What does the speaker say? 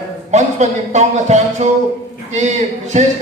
मञ्चमा निम्ताउन चाहन्छु कि विशेष।